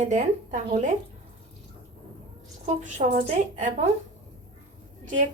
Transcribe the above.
দেন তাহলে খুব সহজেই এবং যে।